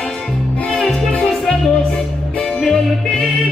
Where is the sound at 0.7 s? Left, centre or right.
Centre.